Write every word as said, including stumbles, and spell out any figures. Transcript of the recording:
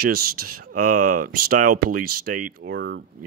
uh, style police state, or, you